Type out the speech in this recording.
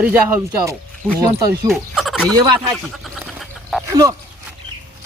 જા વિચારો પૂછ્યો તરસ્યો. એ વાત સાચી. લો.